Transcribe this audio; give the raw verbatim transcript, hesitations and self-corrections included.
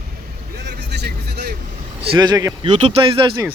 Birader bizi de çek, bizi dayı. Size çekeyim. YouTube'dan izlersiniz.